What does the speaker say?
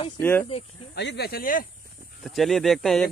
ये अजीत भैया चलिए, तो चलिए देखते हैं एक।